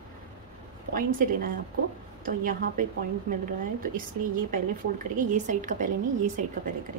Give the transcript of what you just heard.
Point से लेना है आपको, तो यहाँ पे पॉइंट मिल रहा है तो इसलिए ये पहले फोल्ड करेंगे, ये साइड का पहले नहीं, ये साइड का पहले करेंगे।